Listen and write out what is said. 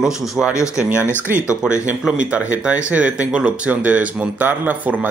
Usuarios que me han escrito. Por ejemplo, mi tarjeta SD tengo la opción de desmontarla,